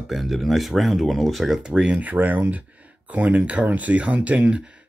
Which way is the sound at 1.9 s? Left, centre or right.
Right.